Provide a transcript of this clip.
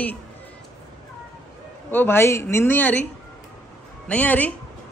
ओ भाई, नींद नहीं आ रही? नहीं आ रही?